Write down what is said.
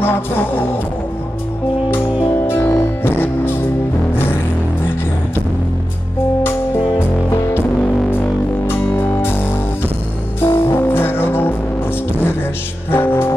Itt én nekem. A peronon, az üres peronon.